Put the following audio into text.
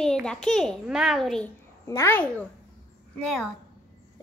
Daqui, Mallory, Nilo, né, ó.